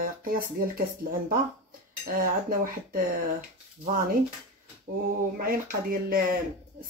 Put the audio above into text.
قياس ديال كاس العنبه، عندنا واحد vanille ومعلقة ديال.